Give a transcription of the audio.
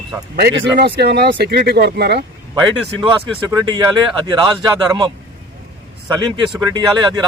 Sir. బయట శ్రీనివాస్కి ఏమైనా security కోరుతున్నారా? బయట శ్రీనివాస్కి సెక్యూరిటీ ఇవ్వాలి, అది రాజా ధర్మం. సలీంకి సెక్యూరిటీ ఇవ్వాలి, అది.